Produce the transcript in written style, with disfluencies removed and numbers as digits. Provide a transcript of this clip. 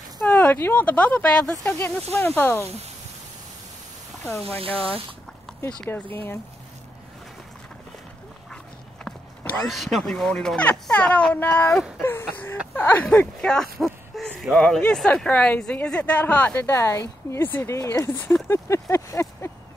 Oh, if you want the bubble bath, let's go get in the swimming pool. Oh my gosh. Here she goes again. Why does she only want it on that side? I don't know. Oh God. Scarlett. You're so crazy. Is it that hot today? Yes, it is.